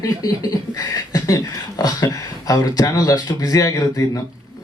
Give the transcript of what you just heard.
ಅವ್ರ ಚಾನಲ್ ಅಷ್ಟು ಬ್ಯುಸಿ ಆಗಿರುತ್ತೆ ಇನ್ನು.